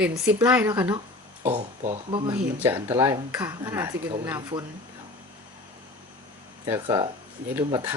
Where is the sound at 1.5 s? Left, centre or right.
Right.